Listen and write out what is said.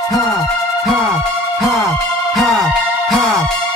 Ha, ha, ha, ha, ha.